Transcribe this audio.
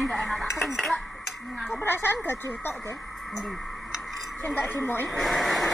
Enggak enak tak semplak. Kok perasaan gaji tok deh? Endi? Sing tak jimoki.